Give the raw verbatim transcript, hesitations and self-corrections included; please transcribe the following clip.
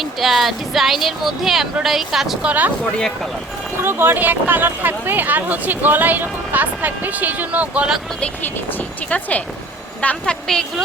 ডিজাইনের মধ্যে এমব্রয়ডারি কাজ করা। বডি এক কালার। পুরো বডি এক কালার থাকবে, আর হচ্ছে গলা এরকম কাজ থাকবে, সেই জন্য গলাগুলো দেখিয়ে দিচ্ছি, ঠিক আছে? দাম থাকবে এগুলো।